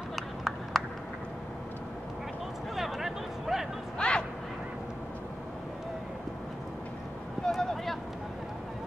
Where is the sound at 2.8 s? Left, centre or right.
Centre.